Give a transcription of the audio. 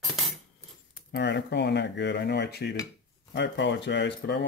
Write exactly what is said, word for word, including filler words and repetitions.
All right, I'm calling that good. I know I cheated. I apologize, but I want